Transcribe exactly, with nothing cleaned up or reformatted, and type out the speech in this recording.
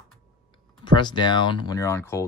Press down when you're on cold.